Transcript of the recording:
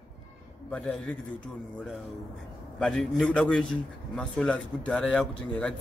But hairegedze kutonhora, but nekuda kwechi masolars kudhara yakutinge.